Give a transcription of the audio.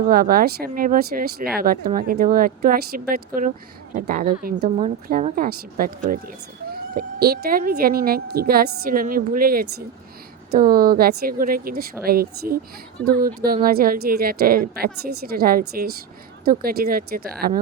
আবার সামনের বছর আসলে আবার তোমাকে দেবো, একটু আশীর্বাদ করো। আর দাদু কিন্তু মন খুলে আমাকে আশীর্বাদ করে দিয়েছে। তো এটা আমি জানি না কি গাছ ছিল, আমি ভুলে গেছি। তো গাছের গোড়ায় কিন্তু সবাই দেখছি দুধ, গঙ্গা জল যে যাটা পাচ্ছে সেটা ঢালছে, ধূপকাঠি ধরছে। তো আমি।